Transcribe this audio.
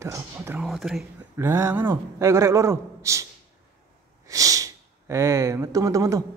Muter-muter iki. Lah ngono. Ayo korek loro. Metu metu metu.